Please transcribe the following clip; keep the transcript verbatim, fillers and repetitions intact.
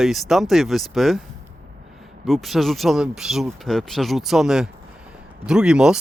I z tamtej wyspy był przerzucony, przerzu- przerzucony drugi most.